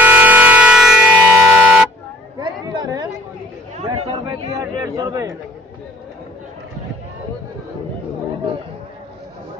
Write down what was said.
150 रुपए दिया, 150 रुपए।